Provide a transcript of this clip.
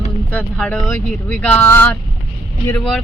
उंच झाड, हिरवीगार हिरवळ.